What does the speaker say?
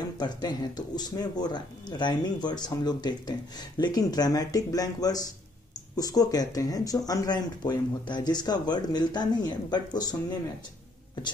पढ़ते हैं तो उसमें वो राइमिंग वर्ड्स हम लोग देखते हैं, लेकिन dramatic blank verse उसको कहते हैं जो अनराइम्ड पोएम होता है, जिसका वर्ड मिलता नहीं है बट वो सुनने में अच्छा।